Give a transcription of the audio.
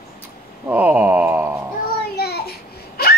Oh.